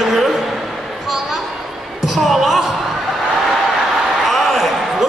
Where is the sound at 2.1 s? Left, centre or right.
Centre.